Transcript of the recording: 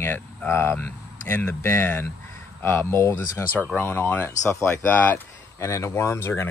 It in the bin, mold is going to start growing on it and stuff like that. And then the worms are going to